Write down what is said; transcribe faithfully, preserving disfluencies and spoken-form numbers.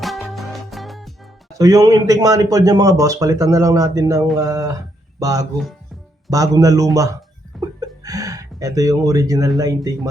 So yung intake manifold niya mga boss, palitan na lang natin ng uh, bago. Bago na luma. Ito yung original na intake.